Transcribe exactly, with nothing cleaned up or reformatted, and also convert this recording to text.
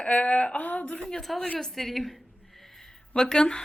Ee, aa durun, yatağı da göstereyim. Bakın.